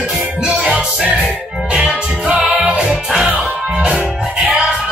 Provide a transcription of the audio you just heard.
New York City and Chicago town.